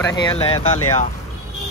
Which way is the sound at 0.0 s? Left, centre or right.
Centre.